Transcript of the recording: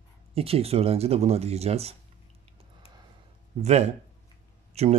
2x öğrenci de buna diyeceğiz. Ve cümle